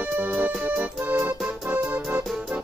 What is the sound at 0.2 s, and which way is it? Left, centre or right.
Music, right.